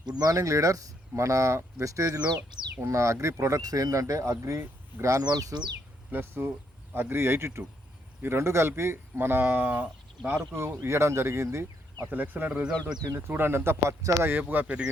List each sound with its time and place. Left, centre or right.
0.0 s speech: right
2.8 s speech: right
5.0 s speech: right
6.1 s speech: right
10.3 s speech: right
12.0 s speech: right